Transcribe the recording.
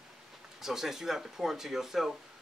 So since you have to pour into yourself,